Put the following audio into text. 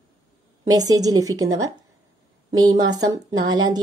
Message ലഭിക്കുന്നവർ May മാസം 4-ാം.